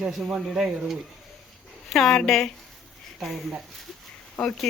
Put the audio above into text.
ശേഷം വണ്ടിയുടെ എയർ പോയി. ആരുടെ? ടയറിന്റെ. ഓക്കെ.